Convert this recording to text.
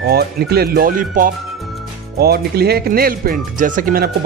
और निकले लॉलीपॉप और निकली है एक नेल पेंट। जैसा कि मैंने आपको